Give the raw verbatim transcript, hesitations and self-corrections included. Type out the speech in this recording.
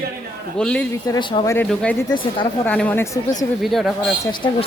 গল্লির ভিতরে সবাই ঢুকাই দিতেছে, তারপর আমি অনেক সুপে সুপে ভিডিওটা করার চেষ্টা করছি।